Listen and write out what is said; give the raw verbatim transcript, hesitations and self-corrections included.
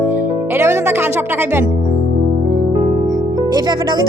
এটা পর্যন্ত খান, সবটা খাইবেন। এই পেঁপেটাও কিন্তু।